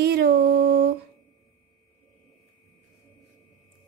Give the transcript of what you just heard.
0.